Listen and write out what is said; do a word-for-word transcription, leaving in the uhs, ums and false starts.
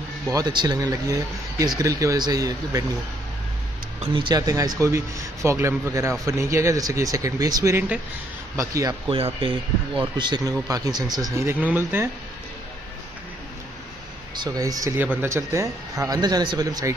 बहुत अच्छी लगने लगी है इस ग्रिल की वजह से ये वेन्यू। और नीचे आते हैं गाइस, कोई भी फॉग लैम्प वगैरह ऑफर नहीं किया गया, जैसे कि ये second base variant है। बाकी आपको यहाँ पे और कुछ देखने को पार्किंग सेंसर्स नहीं देखने को मिलते हैं। सो गाइस चलिए अब अंदर चलते हैं। हाँ, अंदर जाने से पहले हम साइड।